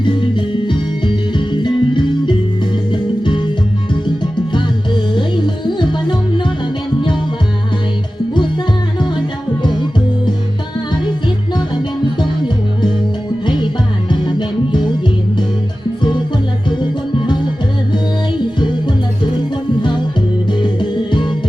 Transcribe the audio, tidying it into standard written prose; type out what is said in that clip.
ท่านเอ๋ยมือประนมนอละแม่นย่อบายบูชานอเจ้าองค์ปู่ปาริจิตนอละแม่นทรงอยู่ ไทยบ้านนั่นละแม่นอยู่เย็น สู่คนละสู่คนเฮาเอ๋ยสู่คนละสู่คนเฮาเอ๋ย